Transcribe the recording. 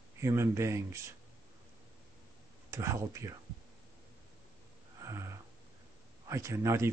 human beings to help you. I cannot even.